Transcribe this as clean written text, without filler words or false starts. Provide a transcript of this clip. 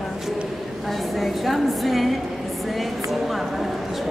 אז גם זה ציור אהבה לקדוש.